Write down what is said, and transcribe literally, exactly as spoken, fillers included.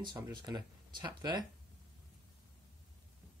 So I'm just gonna tap there.